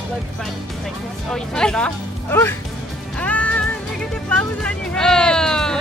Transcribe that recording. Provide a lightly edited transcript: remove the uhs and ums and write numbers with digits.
Look, but like this. Oh, you turned it off? Oh. Ah, look at the bubbles on your head. Oh.